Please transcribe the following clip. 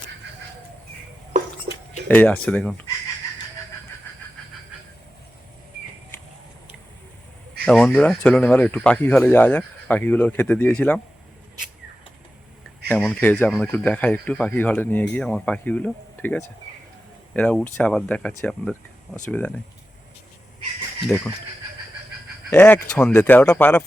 এই আসছে দেখুন। তা বন্ধুরা চলুন এবার একটু পাখি ঘরে যাওয়া যাক। পাখিগুলো খেতে দিয়েছিলাম, কেমন খেয়েছে আপনাদের একটু দেখাই, একটু পাখি ঘরে নিয়ে গিয়ে আমার পাখিগুলো, ঠিক আছে? এরা উঠছে, আবার দেখাচ্ছি আপনাদেরকে, অসুবিধা নেই। দেখুন এক ছন্দে 13টা পায়রা।